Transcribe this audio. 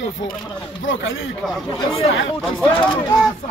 مبروك عليك.